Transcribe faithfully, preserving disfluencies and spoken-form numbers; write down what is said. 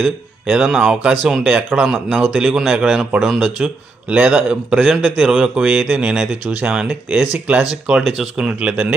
ఏదన్నా అవకాశం ఉంటే ఎక్కడ నాకు తెలియకుండా ఎక్కడైనా పడి ఉండొచ్చు. లేదా ప్రజెంట్ అయితే ఇరవై ఒక్క వెయ్యి అయితే నేనైతే చూశానండి. AC classic quality చూసుకున్నట్లయితే అండి.